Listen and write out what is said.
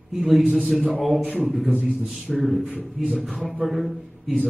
He leads us into all truth because he's the Spirit of truth. He's a comforter. He's